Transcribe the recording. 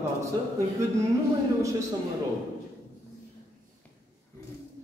Acasă, încât nu mai reușesc să mă rog.